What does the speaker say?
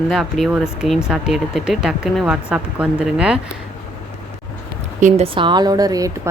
அப்படியே ஒரு ஸ்க்ரீன்ஷாட் எடுத்துகிட்டு டக்குன்னு வாட்ஸ்அப்புக்கு வந்துடுங்க. இந்த ஷாலோட ரேட்டு.